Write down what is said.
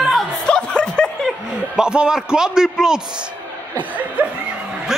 Stop ermee! Maar van waar kwam die plots?